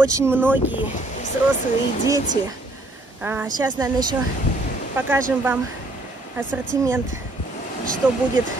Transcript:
Очень многие взрослые и дети. Сейчас, наверное, еще покажем вам ассортимент, что будет.